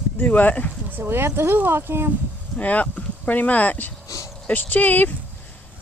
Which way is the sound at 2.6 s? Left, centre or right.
Left.